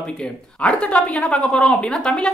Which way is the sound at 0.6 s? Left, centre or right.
Centre.